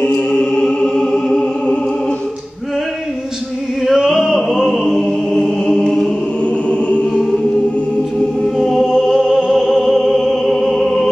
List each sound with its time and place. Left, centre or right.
0.1 s music: centre
3.9 s music: centre
4.3 s a sound: centre
5.0 s chant: centre
6.7 s choir: left
8.5 s music: centre